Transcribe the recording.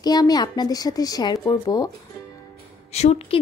আমি আপনাদের সাথে শেয়ার করব শুটকি।